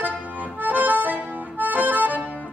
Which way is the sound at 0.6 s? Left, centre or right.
Right.